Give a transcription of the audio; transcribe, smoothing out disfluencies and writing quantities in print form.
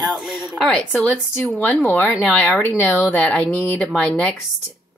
All right, so let's do one more. Now I already know that I need my next